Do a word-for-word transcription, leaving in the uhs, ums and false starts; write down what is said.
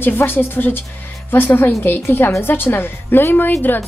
Właśnie stworzyć własną choinkę i klikamy, zaczynamy. No i moi drodzy,